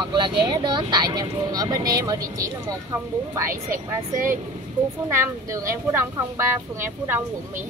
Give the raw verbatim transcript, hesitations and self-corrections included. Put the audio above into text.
Hoặc là ghé đến tại nhà vườn ở bên em ở địa chỉ là một không bốn bảy xẹt ba C, khu phố năm, đường An Phú Đông không ba, phường An Phú Đông, quận mười.